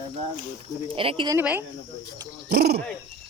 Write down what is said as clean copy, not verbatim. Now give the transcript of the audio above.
এটা কি জানি ভাই?